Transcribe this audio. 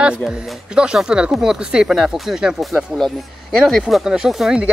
És lassan fölengeded a kuplungot, akkor szépen el fogsz és nem fogsz lefulladni. Én azért fulladtam le sokszor, mert mindig.